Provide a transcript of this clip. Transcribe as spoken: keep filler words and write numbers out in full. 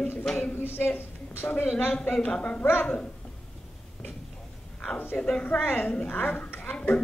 Mister Williams, you said so many nice things about my brother. I was sitting there crying. I, I